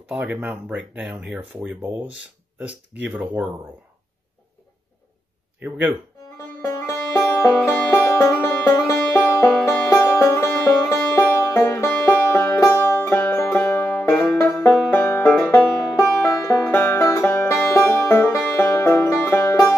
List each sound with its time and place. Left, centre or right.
0.1 s speech: centre
6.3 s music: left
14.6 s banjo: left
16.7 s music: left